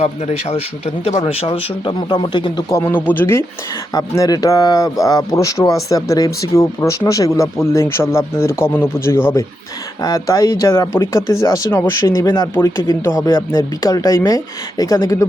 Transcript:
আপনার এই সাজেশনটা নিতে পারবেন। সাজেশনটা মোটামুটি কিন্তু কমন উপযোগী। আপনার এটা প্রশ্ন আছে, আপনার এমসিকিউ প্রশ্ন, সেগুলো পড়লে ইনশাল্লাহ আপনাদের কমন উপযোগী হবে। তাই যারা পরীক্ষাতে আসেন অবশ্যই নেবেন। আর পরীক্ষা কিন্তু হবে আপনার বিকাল টাইমে। এখানে কিন্তু।